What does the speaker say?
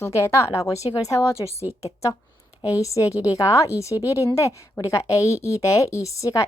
2개다 라고 식을 세워줄 수 있겠죠. AC의 길이가 21인데 우리가 AE 대 EC가